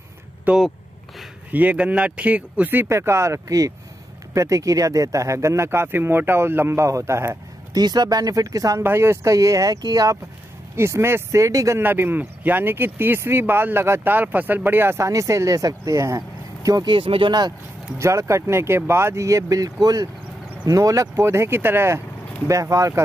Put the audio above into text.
तो ये गन्ना ठीक उसी प्रकार की प्रतिक्रिया देता है। गन्ना काफ़ी मोटा और लंबा होता है। तीसरा बेनिफिट किसान भाइयों इसका ये है कि आप इसमें सेडी गन्ना भी, यानी कि तीसरी बार लगातार फसल बड़ी आसानी से ले सकते हैं, क्योंकि इसमें जो ना जड़ कटने के बाद ये बिल्कुल नोलक पौधे की तरह व्यवहार कर।